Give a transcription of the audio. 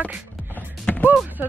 Woo! So